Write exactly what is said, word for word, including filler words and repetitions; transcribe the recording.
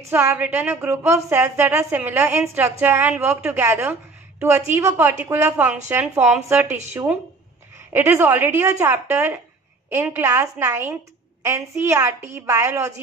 So I have written a group of cells that are similar in structure and work together to achieve a particular function forms a tissue. It is already a chapter in class ninth N C E R T biology.